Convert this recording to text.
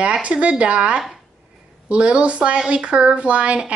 Back to the dot, little slightly curved line.